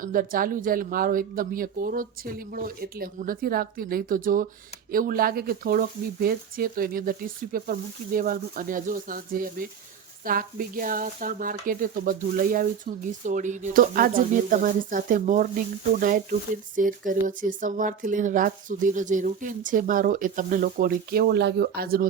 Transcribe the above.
અંદર ચાલ્યું જાય. એટલે મારો એકદમ અહીંયા કોરો જ છે લીમડો, એટલે હું નથી રાખતી. નહીં તો જો એવું લાગે કે થોડોક બી ભેજ છે તો એની અંદર ટિશ્યુ પેપર મૂકી દેવાનું. અને આ જો સાંજે અમે શાક બી ગયા હતા માર્કેટે, તો બધું લઈ આવી છું, ગીસોડીને. તો આજે મેં તમારી સાથે morning to night routine share કર્યો છે. સવારથી લઈને રાત સુધીનો જે રૂટીન છે મારો, એ તમને લોકોને કેવો લાગ્યો આજનો?